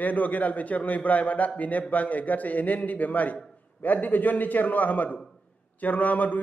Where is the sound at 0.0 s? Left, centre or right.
Left.